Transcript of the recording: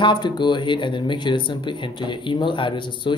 Have to go ahead and then make sure to simply enter your email address associated.